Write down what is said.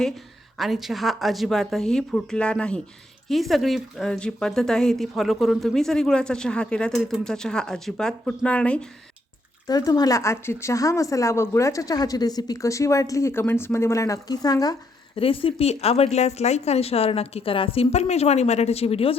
आणि चहा अजिबातही फुटला नाही. ही सगळी जी पद्धत आहे ती फॉलो करून तुम्ही जरी गुळाचा चहा केला तरी तुमचा चहा अजिबात फुटणार नाही. तर तुम्हाला आजची चहा मसाला व गुळाच्या चहाची रेसिपी कशी वाटली हे कमेंट्समध्ये मला नक्की सांगा. रेसिपी आवडल्यास लाईक आणि शेअर नक्की करा. सिंपल मेजवानी मराठीचे व्हिडिओ.